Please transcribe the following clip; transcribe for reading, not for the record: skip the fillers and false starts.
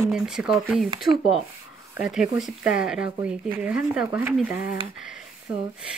있는 직업이 유튜버가 되고 싶다라고 얘기를 한다고 합니다. 그래서